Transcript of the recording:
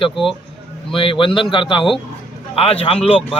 को मैं वंदन करता हूँ। आज हम लोग।